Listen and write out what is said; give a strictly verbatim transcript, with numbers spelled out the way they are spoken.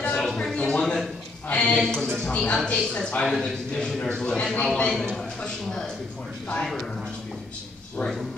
The one that I get from the And the update says either the condition or glitch, how And we've been long they last. pushing the Good point. five. Temporary one just be a few scenes. Right.